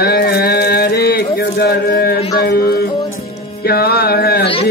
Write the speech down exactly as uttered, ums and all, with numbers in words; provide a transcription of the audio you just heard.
एक गर्दन क्या है।